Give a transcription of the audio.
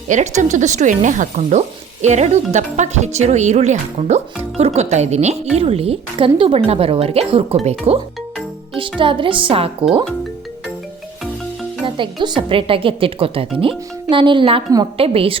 2 ಚಮಚದಷ್ಟು ಎಣ್ಣೆ ಹಾಕ್ಕೊಂಡು 2 ದಪ್ಪಕ್ಕೆ ಹೆಚ್ಚಿರೋ ಈರುಳ್ಳಿ ಹಾಕ್ಕೊಂಡು ಹುರ್ಕೋತಾ ಇದ್ದೀನಿ. ಈರುಳ್ಳಿ ಕಂದು ಬಣ್ಣ ಬರೋವರೆಗೆ ಹುರ್ಕೋಬೇಕು. ಇಷ್ಟಾದರೆ ಸಾಕು. ತೆಗೆದು ಸಪ್ರೇಟಾಗಿ ಎತ್ತಿಟ್ಕೋತಾ ಇದ್ದೀನಿ. ನಾನಿಲ್ಲಿ 4 ಮೊಟ್ಟೆ ಬೇಯಿಸ್ಕೊಂಡು.